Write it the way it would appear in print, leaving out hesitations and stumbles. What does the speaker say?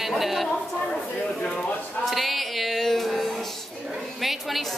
And today is May 26th.